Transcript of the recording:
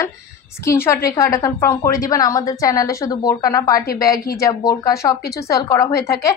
Screenshot রেখে order confirm করে দিবেন। আমাদের চ্যানেলে শুধু বোরকা না, পার্টি ব্যাগ, হিজাব, বোরকা সব কিছু সেল করা হয়ে থাকে।